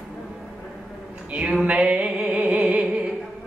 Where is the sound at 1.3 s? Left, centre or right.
Centre.